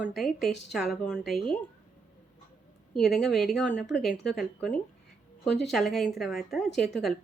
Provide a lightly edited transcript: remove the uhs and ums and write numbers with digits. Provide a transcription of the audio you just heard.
ఉంటాయి, టేస్ట్ చాలా బాగుంటాయి. ఈ విధంగా వేడిగా ఉన్నప్పుడు గంటితో కలుపుకొని కొంచెం చల్లగా అయిన తర్వాత చేతితో కలుపుకోవాలి.